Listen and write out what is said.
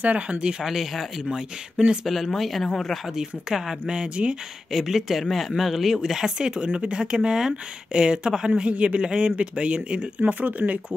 راح نضيف عليها المي. بالنسبة للمي أنا هون راح أضيف مكعب ماجي بلتر ماء مغلي، وإذا حسيتوا إنه بدها كمان طبعا ما هي بالعين بتبين، المفروض إنه يكون.